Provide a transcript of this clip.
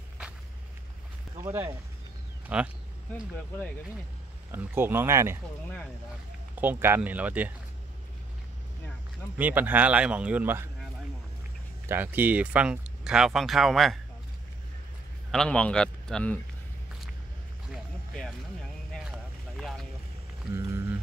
ก็บ่ได้ ฮะ เงินเบิกบ่ได้ก็มี อันโคกหนองนาเนี่ย โคกหนองนาเนี่ยครับ โครงการนี่แหละวะติ เนี่ย มีปัญหาหลายหม่องอยู่บ่ ปัญหาหลายหม่อง จากที่ฟังข่าวฟังข่าวมา ครับ ลางหม่องก็อัน แบบน้ำแปนน้ำหยังแน่ครับ หลายอย่างอยู่